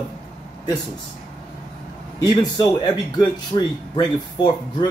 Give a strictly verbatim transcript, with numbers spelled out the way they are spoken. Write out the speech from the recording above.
Thistles. Even so, every good tree bringeth forth good.